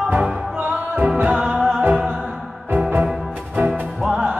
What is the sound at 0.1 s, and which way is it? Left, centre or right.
Music, right.